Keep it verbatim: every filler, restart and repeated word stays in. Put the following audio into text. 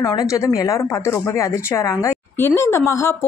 நுழைஞ்சதும் எல்லாரும் பார்த்து ரொம்பவே அதிர்ச்சியாகிறாங்க. என்ன இந்த மகா?